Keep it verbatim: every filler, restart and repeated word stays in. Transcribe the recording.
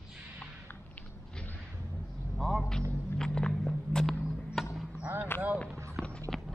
พร้อม อ่าเร็ว